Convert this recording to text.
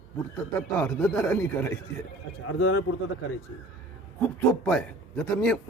पूर्तता तर अर्जदारांनी करायची आहे. अच्छा, अर्जदारांना पूर्तता करायची. खूप सोपं आहे. जसं मी.